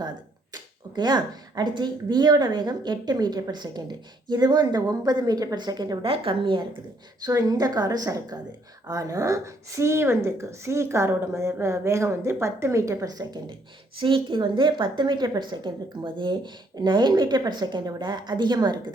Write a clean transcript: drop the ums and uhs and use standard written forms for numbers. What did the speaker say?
ஓகேயா? அடுத்து பியோட வேகம் 8 metre per second. இதுவும் இந்த 9 மீட்டர் பர் செகண்டை விட கம்மியாக இருக்குது. ஸோ இந்த காரும் சறுக்காது. ஆனால் சி வந்து சி காரோட வேகம் வந்து 10 metre per second. சிக்கு வந்து 10 metre per second இருக்கும்போது 9 மீட்டர் பர் செகண்டை விட அதிகமாக இருக்குது.